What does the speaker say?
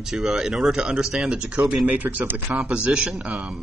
In order to understand the Jacobian matrix of the composition,